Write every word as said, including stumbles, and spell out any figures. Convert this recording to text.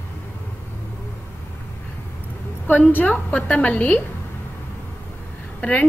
கொஞ்சம் கொத்தமல்லி, ரெண்டு.